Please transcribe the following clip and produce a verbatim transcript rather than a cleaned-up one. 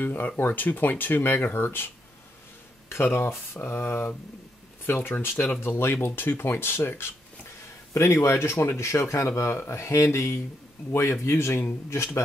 Or a two point two megahertz cutoff uh, filter instead of the labeled two point six. But anyway, I just wanted to show kind of a, a handy way of using just about